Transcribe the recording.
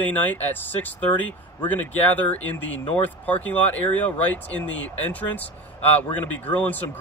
Night at 6:30. We're going to gather in the north parking lot area, right in the entrance. We're going to be grilling some